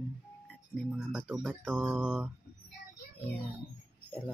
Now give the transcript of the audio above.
At may mga bato-bato. Ayan.